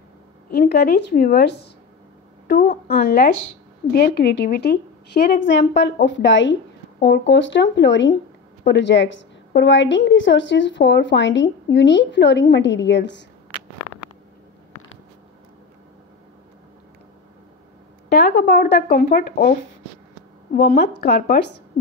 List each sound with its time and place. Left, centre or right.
0.5 s a woman's voice: left
18.1 s speech: left
20.5 s speech: left